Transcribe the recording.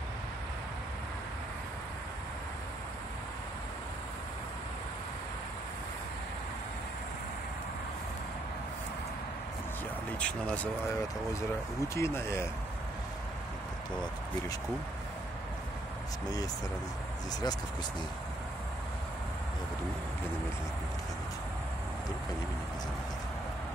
Я лично называю это озеро Утиное. Подплыла к бережку с моей стороны. Здесь ряска вкуснее. Я буду медленно-медленно к ним подходить. Вдруг они меня не заметят.